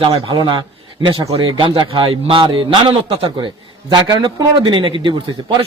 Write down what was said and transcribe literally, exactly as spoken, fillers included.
জামাই ভালো না, নেশা করে, গাঞ্জা খায়, মারে, নানান অত্যাচার করে, যার কারণে পনেরো দিনেই নাকি ডিভোর্স হয়েছে। পরে।